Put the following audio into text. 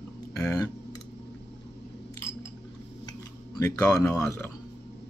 Nikawa nawaza.